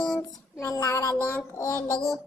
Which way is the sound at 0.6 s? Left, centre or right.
Left.